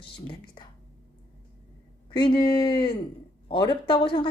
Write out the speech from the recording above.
주시면 됩니다. 귀는 어렵다고 생각.